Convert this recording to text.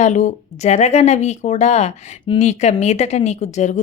జరగనవి కూడా నీక మీదట నీకు జరుగు.